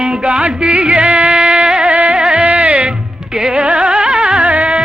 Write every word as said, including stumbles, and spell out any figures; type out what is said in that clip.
காட்டியே. ஏ.